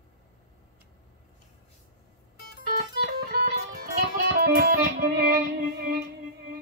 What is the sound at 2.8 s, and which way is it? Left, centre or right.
Music, right.